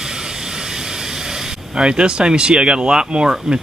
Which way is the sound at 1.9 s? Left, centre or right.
Right.